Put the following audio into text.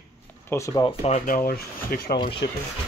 Plus about $5, $6 shipping.